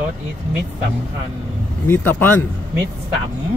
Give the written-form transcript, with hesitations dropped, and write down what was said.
Road is มิตรสัมพันธ์ Mitapan. มิตรสัม